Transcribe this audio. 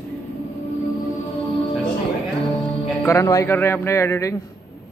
करण भाई कर रहे हैं अपने एडिटिंग।